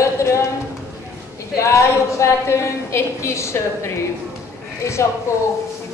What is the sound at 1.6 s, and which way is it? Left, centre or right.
A woman's voice, left.